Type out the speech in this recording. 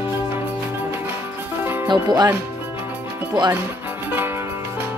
Sa upuan. Upuan.